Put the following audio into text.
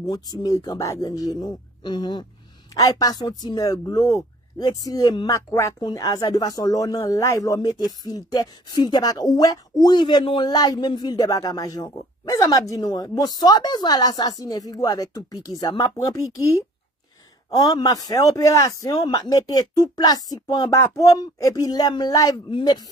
Bon turmeric anba grenn je nou. Ay pase yon ti nè glo. Retire mak raccoon eyes la de fason lè w nan live, lè w mete filtè, filtè pa ka, ou wè, ou rive nan yon laj menm filtè pa ka mache ankò. Men sa m ap di nou an. Bon, sa w bezwen al asasinen figi w avèk tout piki sa. M ap pran piki, m ap fè operasyon, m ap mete tout plastik pou anba po m, epi lè m live, m met.